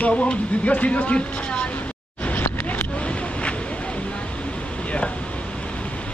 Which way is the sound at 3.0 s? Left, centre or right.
Left.